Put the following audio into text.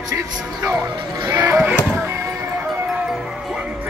It's not. One